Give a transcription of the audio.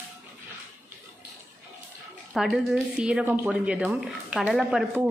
கடுகு சீரகம் பொரிஞ்சதும் கடலைப்பருப்பு.